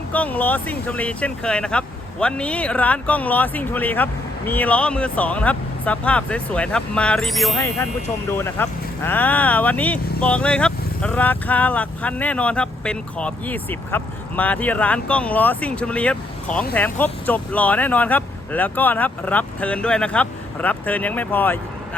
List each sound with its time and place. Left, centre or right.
0.1 s speech: centre